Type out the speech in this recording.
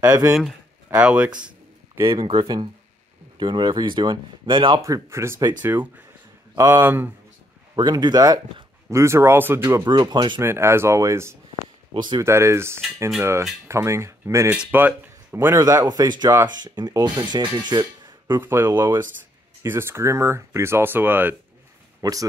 Evan, Alex, Gabe, and Griffin doing whatever he's doing. Then I'll participate too. We're going to do that. Loser will also do a brutal punishment, as always. We'll see what that is in the coming minutes. But the winner of that will face Josh in the Ultimate Championship, who can play the lowest. He's a screamer, but he's also a... What's the